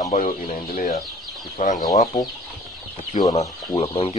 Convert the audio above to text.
Ambayo inaendelea. Vifaranga wapo wakiwa wanakula. Kuna wengine.